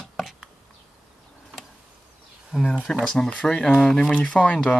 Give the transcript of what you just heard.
And then I think that's number 3. And then when you find